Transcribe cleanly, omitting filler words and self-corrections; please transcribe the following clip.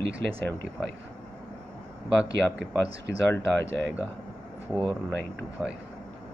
लिख लें 75, बाकी आपके पास रिज़ल्ट आ जाएगा 4925।